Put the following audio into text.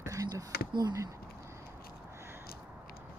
Kind of morning.